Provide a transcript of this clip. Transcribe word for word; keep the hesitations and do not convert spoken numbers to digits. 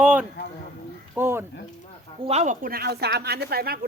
น โกน กูว่าว่ากูน่ะเอาสามอันนี้ไปมากกู